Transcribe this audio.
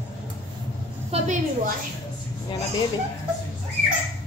For baby boy. Yeah, baby.